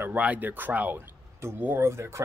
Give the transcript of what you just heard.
Ride their crowd, the roar of their crowd.